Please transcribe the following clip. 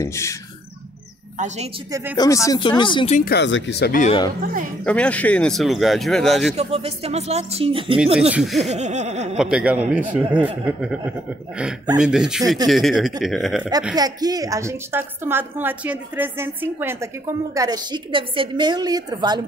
A gente teve a Eu me sinto em casa aqui, sabia? Ah, eu também. Eu me achei nesse lugar, de verdade. Eu acho que eu vou ver se tem umas latinhas. Me identifiquei. Pra pegar no lixo? Me identifiquei aqui. É porque aqui a gente está acostumado com latinha de 350. Aqui, como o lugar é chique, deve ser de meio litro. Vale um